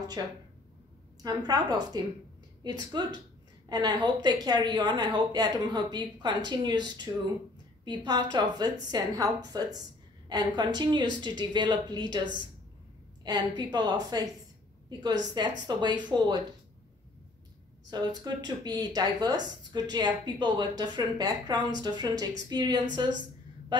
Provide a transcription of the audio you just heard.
Culture. I'm proud of them. It's good. And I hope they carry on. I hope Adam Habib continues to be part of Wits and help Wits and continues to develop leaders and people of faith, because that's the way forward. So it's good to be diverse. It's good to have people with different backgrounds, different experiences. But